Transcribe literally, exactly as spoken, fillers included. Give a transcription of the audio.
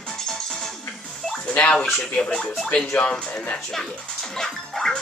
So now we should be able to do a spin jump, and that should be it.